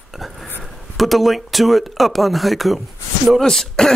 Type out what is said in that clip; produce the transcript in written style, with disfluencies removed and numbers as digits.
Put the link to it up on Haiku. Notice